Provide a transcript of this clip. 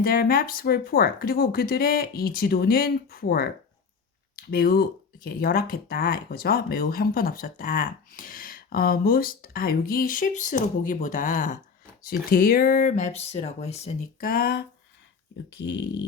Their maps were poor. 그리고 그들의 이 지도는 poor. 매우 이렇게 열악했다 이거죠. 매우 형편없었다. Most, 아, 여기 ships로 보기보다 their maps라고 했으니까 여기.